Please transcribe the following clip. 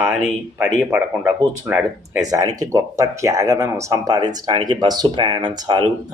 అని పడి పడకుండా కూర్చున్నాడు. నిజానికి గొప్ప త్యాగదనం సంపాదించడానికి బస్సు ప్రయాణం చాలు.